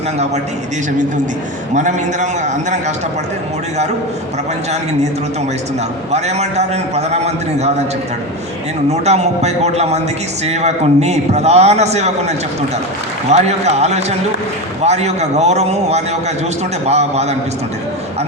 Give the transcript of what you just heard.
కాబట్టి ఈ దేశం ఇంత ఉంది. మనం అందరం కష్టపడితే మోడీ గారు ప్రపంచానికి నేతృత్వం వహిస్తున్నారు. వారు ఏమంటారు? నేను ప్రధానమంత్రిని కాదని చెప్తాడు. నేను 130 కోట్ల మందికి సేవకుణ్ణి, ప్రధాన సేవకుని అని చెప్తుంటారు. వారి యొక్క ఆలోచనలు, వారి యొక్క గౌరవము, వారి యొక్క చూస్తుంటే బాగా బాధ అనిపిస్తుంటుంది.